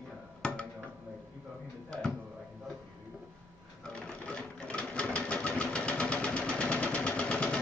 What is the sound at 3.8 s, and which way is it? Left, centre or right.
Sewing machine, centre.